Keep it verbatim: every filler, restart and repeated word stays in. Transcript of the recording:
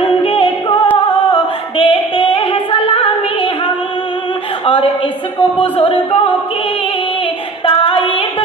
तिरंगे को देते हैं सलामी हम, और इसको बुजुर्गों की ताईद।